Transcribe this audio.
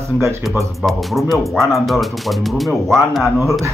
Asingatye paZimbabwe, murume one anotaura chokwadi, murume one.